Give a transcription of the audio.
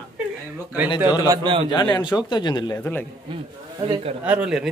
ಜಾನೆ ನಾನು ಶೋಕ್ ತೋಜೊಂದಿಲ್ಲ ಅದುಲಾಗಿ ಅದೇ ಆರು.